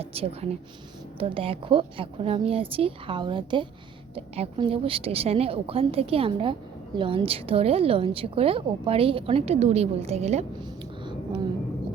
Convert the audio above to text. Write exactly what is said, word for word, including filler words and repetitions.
যাচ্ছে ওখানে। তো দেখো, এখন আমি আছি হাওড়াতে। তো এখন যাবো স্টেশনে, ওখান থেকে আমরা লঞ্চ ধরে লঞ্চে করে ওপারেই, অনেকটা দূরই বলতে গেলে।